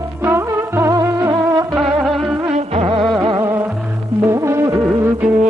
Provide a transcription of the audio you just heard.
모르고.